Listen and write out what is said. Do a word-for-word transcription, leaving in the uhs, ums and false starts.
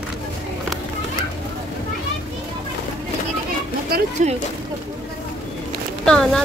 ના.